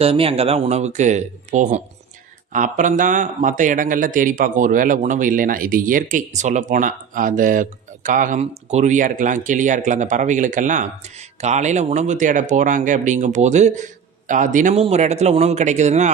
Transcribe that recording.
எப்போதுமே அங்கே தான் உணவுக்கு போகும். அப்புறம்தான் மற்ற இடங்கள்ல தேடி பார்க்கும். ஒரு வேளை உணவு இல்லைன்னா, இது இயற்கை சொல்லப்போனால். அந்த காகம், குருவியாக இருக்கலாம், கிளியாக இருக்கலாம், அந்த பறவைகளுக்கெல்லாம் காலையில் உணவு தேட போகிறாங்க அப்படிங்கும்போது தினமும் ஒரு இடத்துல உணவு கிடைக்குதுன்னா.